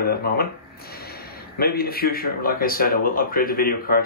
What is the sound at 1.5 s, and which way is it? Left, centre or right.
A man's voice, left.